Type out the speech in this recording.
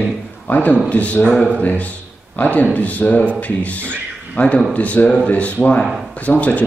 I don't deserve this. I don't deserve peace. I don't deserve this. Why? Because I'm such a